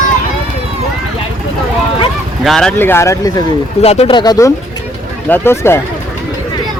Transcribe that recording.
गाराटली गाराटली सगळी. तू जातो ट्रकातून? जातोस काय?